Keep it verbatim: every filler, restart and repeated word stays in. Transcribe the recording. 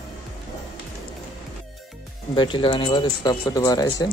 Battery लगाने के बाद इसको आपको दोबारा इसे।